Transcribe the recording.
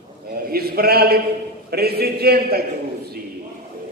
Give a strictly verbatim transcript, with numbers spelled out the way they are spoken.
Избрали президента Грузии.